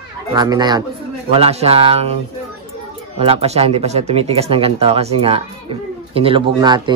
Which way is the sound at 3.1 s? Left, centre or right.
Right.